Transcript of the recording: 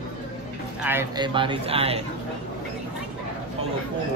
ឆ្អែត everybody ឆ្អែត Powerful.